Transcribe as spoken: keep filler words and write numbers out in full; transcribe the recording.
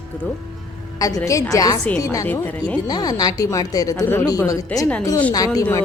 ಚಿಕ್ಕದು. ಅದಕ್ಕೆ ಜಾಸ್ತಿ ನಾನು ಇದನ್ನ ನಾಟಿ ಮಾಡ್ತಾ ಇರೋದು. ನೋಡಿ, ಇವಾಗ ಚಿಕ್ಕದು ನಾಟಿ.